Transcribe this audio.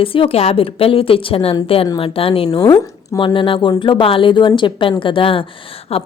ఒక 50 రూపాయలు తెచ్చాను అంతే అనమాట. నేను మొన్న నాకు ఒంట్లో బాగాలేదు అని చెప్పాను కదా,